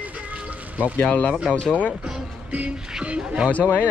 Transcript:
1 giờ là bắt đầu xuống á. Rồi số mấy?